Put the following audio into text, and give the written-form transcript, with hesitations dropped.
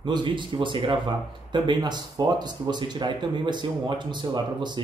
Nos vídeos que você gravar, também nas fotos que você tirar, e também vai ser um ótimo celular para você.